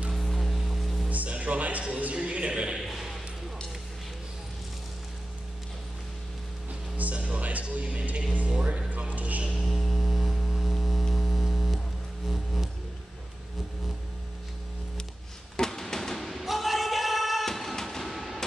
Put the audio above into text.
Central High School, is your unit ready? Central High School, you may take the floor in competition.